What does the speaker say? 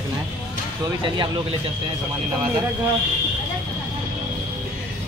है। तो अभी चलिए आप लोगों के लिए चलते हैं घुमाने नवादा।